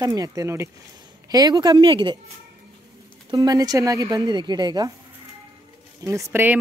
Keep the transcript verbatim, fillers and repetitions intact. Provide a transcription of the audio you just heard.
ಕಮ್ಮಿ ಆಗ್ತದೆ ನೋಡಿ. ಹೇಗೂ ಕಮ್ಮಿ ಆಗಿದೆ, ತುಂಬಾ ಚೆನ್ನಾಗಿ ಬಂದಿದೆ ಗಿಡ ಈಗ. ಇನ್ನು ಸ್ಪ್ರೇ.